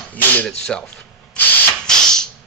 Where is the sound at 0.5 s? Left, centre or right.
Centre.